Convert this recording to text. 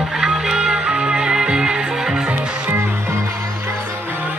I'll be your hard-earned temptation. 'Cause you know.